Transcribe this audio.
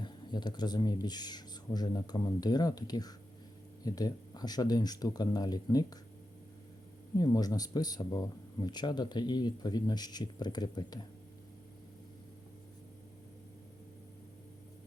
Я так розумію, більш схожий на командира. Таких іде аж один штука на літник. І можна спис або меча дати і, відповідно, щит прикріпити.